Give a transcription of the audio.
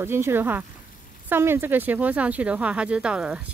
走进去的话，上面这个斜坡上去的话，它就到了。